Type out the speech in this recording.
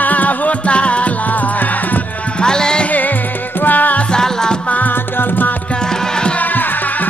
Taala alayhi wa sallam, Njol Makka.